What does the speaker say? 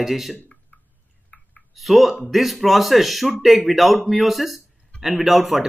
So this process should take without meiosis and without fertilization.